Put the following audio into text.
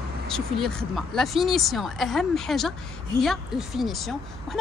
شوفوا لي الخدمة، la finition، اهم حاجة هي ال finition. وحنا.